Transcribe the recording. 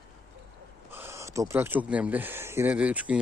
Toprak çok nemli. Yine de 3 gün.